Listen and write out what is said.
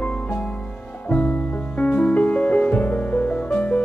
(no speech)